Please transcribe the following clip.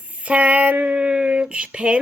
Sen küpe.